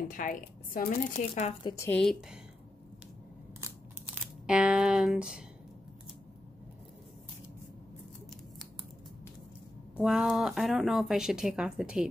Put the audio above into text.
Tight. So I'm going to take off the tape, and well, I don't know if I should take off the tape.